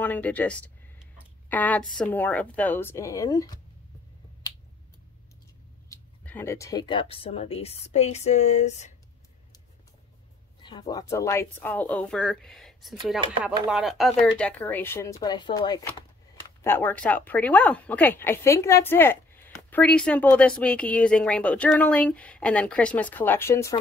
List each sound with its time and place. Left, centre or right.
0.0 s speech: centre
5.9 s speech: centre; by 8.9 s left
10.6 s speech: centre